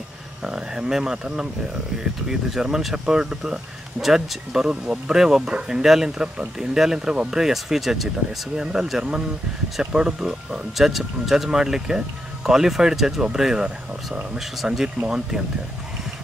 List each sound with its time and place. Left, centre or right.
0.4 s speech: centre
9.9 s speech: centre